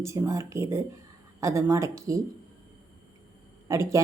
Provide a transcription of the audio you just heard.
Inch mark ചെയ്ത് അത് മടക്കി അടിക്കാൻ.